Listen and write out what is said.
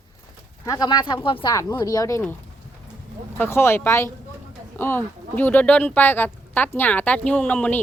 หาก็มาทำความสะอาดมื้อเดียวได้นี่ ค่อยๆ ไป อยู่ดนๆ ไปก็ตัดหญ้าตัดยุงนำหมู่นี่